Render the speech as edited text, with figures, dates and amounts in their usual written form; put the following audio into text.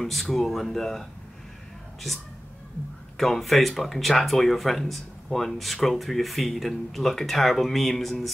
School and just go on Facebook and chat to all your friends, or and scroll through your feed and look at terrible memes and